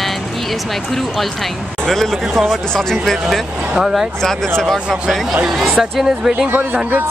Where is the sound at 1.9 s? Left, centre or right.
Centre.